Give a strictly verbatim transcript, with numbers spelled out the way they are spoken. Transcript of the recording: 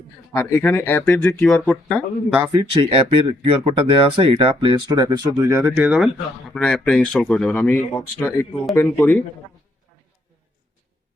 আর এখানে অ্যাপের যে কিউআর কোডটা দা ফিট, সেই অ্যাপের কিউআর কোডটা দেওয়া আছে। এটা play store, app store দুই জায়গাতে পেয়ে যাবেন। আপনারা অ্যাপটা ইনস্টল করে নেবেন। আমি বক্সটা একটু ওপেন করি।